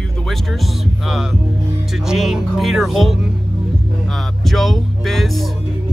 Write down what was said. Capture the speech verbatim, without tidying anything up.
The Whiskers, uh, to Gene, Peter Holton, uh, Joe, Biz.